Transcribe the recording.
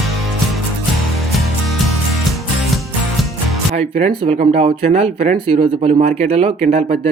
Hi friends, welcome to our channel. Friends, ఈరోజు పలు మార్కెట్లలో కింటాల్ పత్తి.